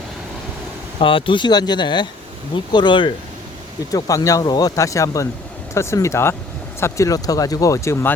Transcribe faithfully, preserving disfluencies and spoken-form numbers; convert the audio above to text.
아, 두 시간 전에 물꼬를 이쪽 방향으로 다시 한번 텄습니다. 삽질로 터가지고 지금.